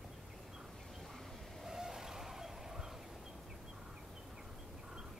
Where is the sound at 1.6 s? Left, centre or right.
Centre.